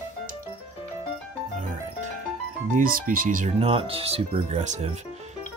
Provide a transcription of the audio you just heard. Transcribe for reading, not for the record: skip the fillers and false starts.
All right, and these species are not super aggressive.